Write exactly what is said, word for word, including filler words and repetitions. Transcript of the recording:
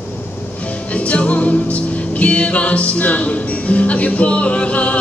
And don't give us none of your poor.